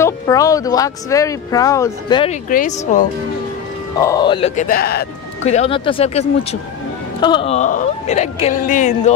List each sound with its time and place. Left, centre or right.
0.0 s speech: centre
4.0 s speech: centre